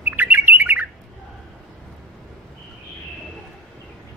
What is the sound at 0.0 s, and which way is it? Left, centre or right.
Bird, right.